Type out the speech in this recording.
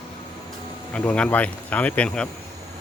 งานด่วนงานไวช้าไม่เป็นครับ